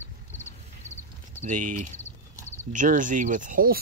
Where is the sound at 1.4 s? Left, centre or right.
Right.